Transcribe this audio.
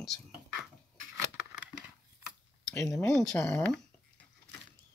In the meantime,